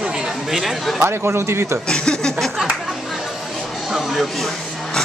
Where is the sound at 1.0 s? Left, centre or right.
Right.